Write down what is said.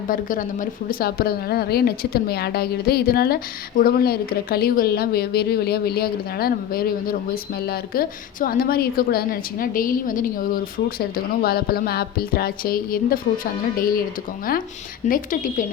Burger அந்த மாதிரி food சாப்பிட்றதுனால நிறைய நச்சுத்தன்மை ஆட் ஆகிடுது. இதனால் உடம்புல இருக்கிற கழிவுகள்லாம் வேர்வை வழியாக வெளியாகிறதுனால நம்ம வேர்வை வந்து ரொம்ப ஸ்மெல்லாக இருக்குது. ஸோ அந்த மாதிரி இருக்கக்கூடாதுன்னு நினச்சிங்கன்னா டெய்லி வந்து நீங்கள் ஒரு ஒரு ஃப்ரூட்ஸ் எடுத்துக்கணும். வாழைப்பழம், ஆப்பிள், திராட்சை, எந்த ஃப்ரூட்ஸாக இருந்தாலும் டெய்லி எடுத்துக்கோங்க. நெக்ஸ்ட் டிப் என்ன?